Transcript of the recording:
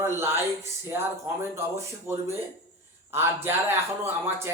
Like, share, comment অবশ্যই করবে। আর যারা এখনও আমার